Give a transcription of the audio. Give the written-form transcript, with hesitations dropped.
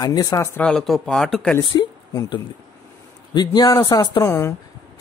అన్ని శాస్త్రాలతో పాటు కలిసి ఉంటుంది. విజ్ఞాన శాస్త్రం.